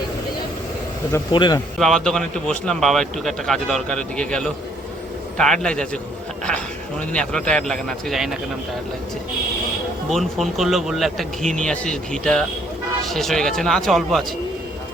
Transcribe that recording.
এটা পড়ে না। বাবার দোকানে একটু বসলাম, বাবা একটু একটা কাজে দরকার ওদিকে গেল। টায়ার্ড লাগছে খুব, অনেকদিন এতটা টায়ার্ড লাগে না, আজকে জানি না কেন টায়ার্ড লাগছে। বোন ফোন করলো, বললো একটা ঘি নিয়ে আসিস, ঘিটা শেষ হয়ে গেছে। না আছে, অল্প আছে।